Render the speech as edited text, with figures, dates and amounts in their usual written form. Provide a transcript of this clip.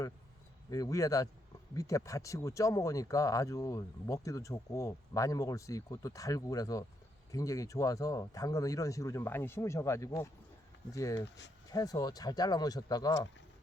위에다 밑에 받치고 쪄 먹으니까 아주 먹기도 좋고 많이 먹을 수 있고 또 달고 그래서 굉장히 좋아서 당근은 이런 식으로 좀 많이 심으셔 가지고 이제 해서 잘 잘라 놓으셨다가.